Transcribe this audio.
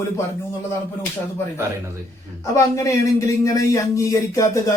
പറഞ്ഞു എന്നുള്ളതാണ് ഇപ്പൊ നൗഷാദ് പറയുന്നത്. അപ്പൊ അങ്ങനെയാണെങ്കിൽ ഇങ്ങനെ ഈ അംഗീകരിക്കാത്ത